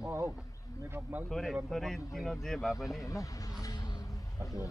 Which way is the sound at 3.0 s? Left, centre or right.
Left.